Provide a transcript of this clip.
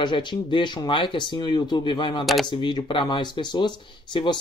Projetinho, deixa um like, assim o YouTube vai mandar esse vídeo para mais pessoas. Se você